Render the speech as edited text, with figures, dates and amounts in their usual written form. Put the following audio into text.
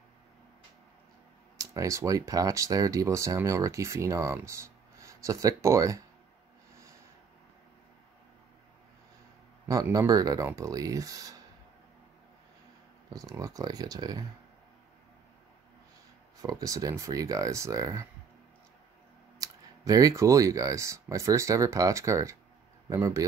Nice white patch there, Deebo Samuel, rookie Phenoms. It's a thick boy. Not numbered, I don't believe. Doesn't look like it, eh? Focus it in for you guys there. Very cool, you guys. My first ever patch card. Memorabilia.